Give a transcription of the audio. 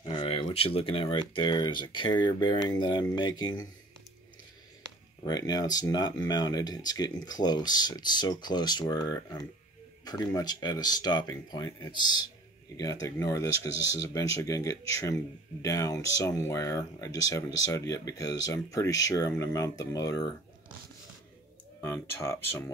Alright, what you're looking at right there is a carrier bearing that I'm making. Right now it's not mounted. It's getting close. It's so close to where I'm pretty much at a stopping point. You're gonna have to ignore this because this is eventually gonna get trimmed down somewhere. I just haven't decided yet because I'm pretty sure I'm gonna mount the motor on top somewhere.